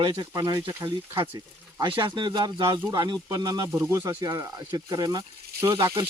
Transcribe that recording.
पन्हाळीच्या खाली खाचे अशी असणारे जाडजूड आणि उत्पन्नांना भरघोस अशी शेतकऱ्यांना सहज आकर्षित.